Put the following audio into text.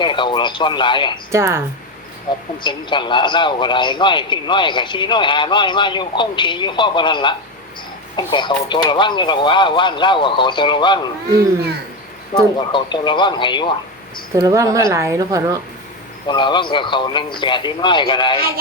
เขาละส่วนหลายอะ จ้า ครับมันเป็นกันละเล่าก็ได้น้อยปิ้งน้อยก็ซีน้อยหาน้อยมาอยู่คงที่อยู่พ่อปานนั้นละมันก็เขาตัวระวังอยู่ดอกว่าว่านเล่าก็เขาตัวระวัง อืม น้อยก็เขาตัวระวังให้อยู่ ตัวระวังมาหลายเนาะพ่อเนาะ ตัวระวังก็เขา18อยู่น้อยก็ได้